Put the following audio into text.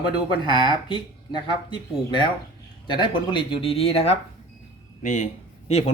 มาดูปัญหาพริกนะครับ ที่ปลูกแล้วจะได้ผลผลิตอยู่ดีๆนะครับ นี่ผล